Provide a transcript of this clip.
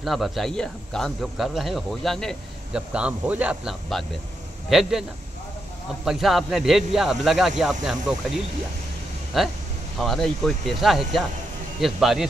अपना बताइए, हम काम जो कर रहे हैं हो जाने, जब काम हो जाए अपना बाद में भेज देना। अब पैसा आपने भेज दिया, अब लगा कि आपने हमको खरीद लिया है। हमारा ये कोई पेशा है क्या? इस बारिश।